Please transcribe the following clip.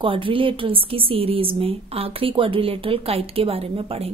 Quadrilaterals की series में आखिरी क्वाड्रिलेटरल काइट के बारे में पढ़ेंगे।